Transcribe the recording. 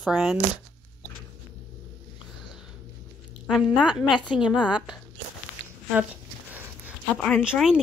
Friend. I'm not messing him up. I'm trying to